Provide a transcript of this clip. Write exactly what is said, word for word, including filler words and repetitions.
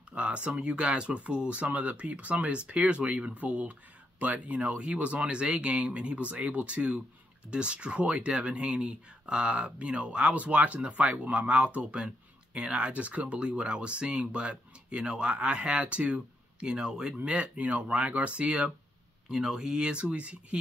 Uh, some of you guys were fooled. Some of the people, some of his peers were even fooled. But, you know, he was on his A game and he was able to destroy Devin Haney. Uh, you know, I was watching the fight with my mouth open and I just couldn't believe what I was seeing. But, you know, I, I had to, you know, admit, you know, Ryan Garcia, you know, he is who he's, he